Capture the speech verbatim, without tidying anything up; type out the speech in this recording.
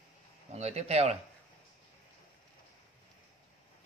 Mọi người tiếp theo này.